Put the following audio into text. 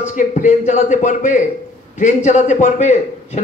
আজকে প্লেন চালাতে পারবে, ট্রেন চালাতে পারবে?